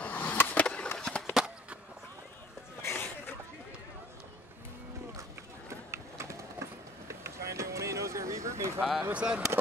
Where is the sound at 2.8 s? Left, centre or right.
Left.